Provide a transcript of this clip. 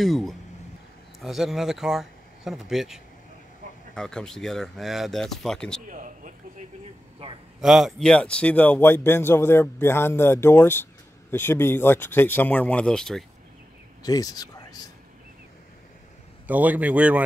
Oh, is that another car? Son of a bitch. How it comes together. Yeah, that's fucking... Electrical tape in here? Sorry. Yeah, see the white bins over there behind the doors? There should be electric tape somewhere in one of those three. Jesus Christ. Don't look at me weird when